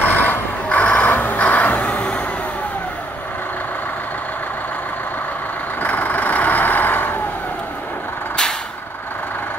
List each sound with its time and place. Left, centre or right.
0.0 s vehicle: left
5.8 s vehicle: left